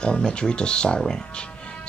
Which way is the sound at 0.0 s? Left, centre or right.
Centre.